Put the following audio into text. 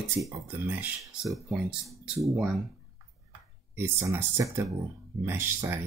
Of the mesh. So 0.21 is an acceptable mesh size.